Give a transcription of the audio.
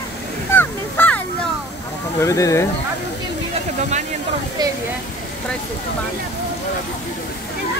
Dammi, fallo! Vuoi vedere? Che domani entro in ferie, 3 settimane.